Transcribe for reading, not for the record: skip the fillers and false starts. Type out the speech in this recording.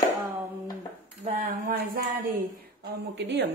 Và ngoài ra thì một cái điểm.